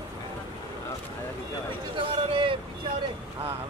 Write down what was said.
पीछे से मारो रे, पीछे आओ रे। हाँ।